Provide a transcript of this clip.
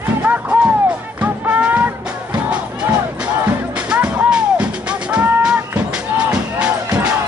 Macron,